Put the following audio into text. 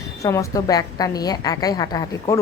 সমস্ত ব্যাগটা নিয়ে একাই হাঁটাহাঁটি করুক।